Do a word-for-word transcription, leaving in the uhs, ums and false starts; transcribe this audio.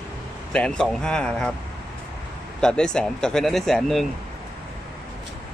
แสนสองห้านะครับ จัดได้แสนจัดไฟแนนซ์ได้แสนหนึ่ง